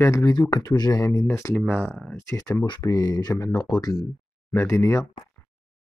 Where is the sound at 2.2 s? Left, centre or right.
Left.